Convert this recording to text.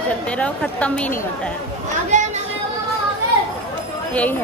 चलते रहो, ख़त्म ही नहीं होता है। यही है।